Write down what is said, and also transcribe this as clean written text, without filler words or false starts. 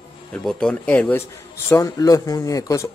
El botón héroes son los muñecos.